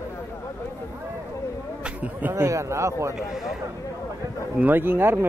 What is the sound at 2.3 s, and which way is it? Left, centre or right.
Speech, right.